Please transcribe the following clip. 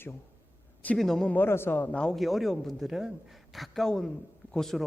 집이 너무 멀어서 나오기 어려운 분들은 가까운 곳으로.